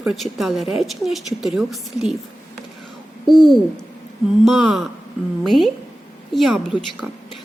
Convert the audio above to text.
Прочитали речення з чотирьох слів. У мами яблучка.